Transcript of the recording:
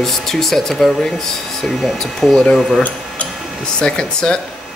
There's two sets of O-rings, so you want to pull it over the second set.